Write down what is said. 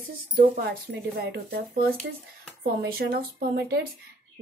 दो पार्ट्स में डिवाइड होता है। First is formation of spermatids.